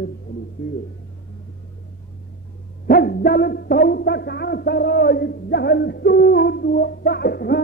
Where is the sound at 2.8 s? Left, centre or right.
Left.